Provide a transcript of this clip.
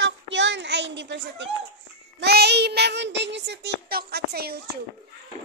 Yun. Ay, hindi pala sa TikTok. Meron din yun sa TikTok at sa YouTube.